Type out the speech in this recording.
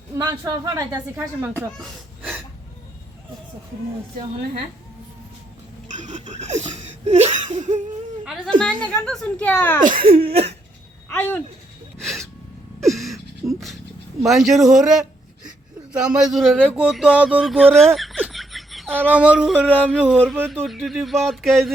মাংস ফাড়াইতাছি, খাসি মাংস। হ্যাঁ, আরে জামাই, এনে কান্দা শুন কিয়া? আয়ুন। মানুষের হরে জামাই জোরে কত আদর করে, আর আমার হরে আমি হরবে তোর ভাত খাই।